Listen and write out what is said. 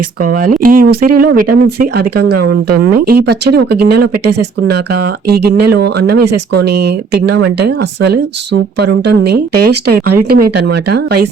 తీసుకోవాలి. ఈ ఉసిరిలో విటమిన్ సి అధికంగా ఉంటుంది. ఈ పచ్చడి ఒక గిన్నెలో పెట్టేసేసుకున్నాక ఈ గిన్నెలో అన్నం వేసేసుకొని తిన్నామంటే అస్సలు సూపర్ ఉంటుంది. టేస్ట్ అల్టిమేట్ అన్నమాట.